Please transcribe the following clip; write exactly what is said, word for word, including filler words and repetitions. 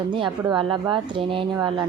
అప్పుడు వల్లభ, త్రినయని వాళ్ళు.